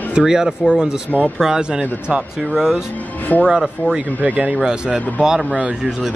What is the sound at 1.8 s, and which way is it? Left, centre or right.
Speech, right.